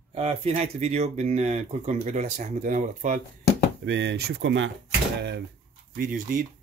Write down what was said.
في نهاية الفيديو بنقول لكم ابعدوا الأسلحة متناول الأطفال. بنشوفكم مع فيديو جديد.